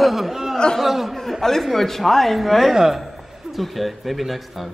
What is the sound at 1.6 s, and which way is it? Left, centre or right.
A man's voice, centre.